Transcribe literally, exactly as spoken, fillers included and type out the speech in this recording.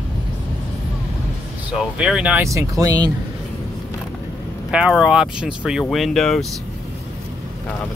So very nice and clean. Power options for your windows. Um,